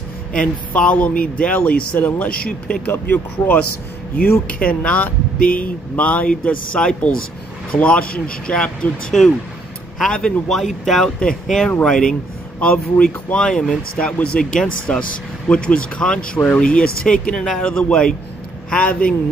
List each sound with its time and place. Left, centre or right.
0.3 s a man's voice: centre
10.5 s speech: centre
12.5 s a man's voice: left